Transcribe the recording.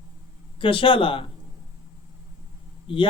कशाला? या.